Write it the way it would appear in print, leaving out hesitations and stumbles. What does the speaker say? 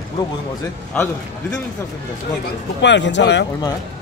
물어보는 거지. 아주 믿음직스럽습니다, 직원들. 족발 괜찮아요? 얼마야?